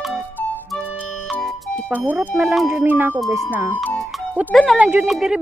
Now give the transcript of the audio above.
Ipahurot na lang jud ni nako, guys, na. Hutda na lang jud ni diri.